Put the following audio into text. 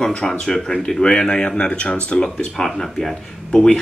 On transfer Printedware, and I haven't had a chance to look this pattern up yet, but we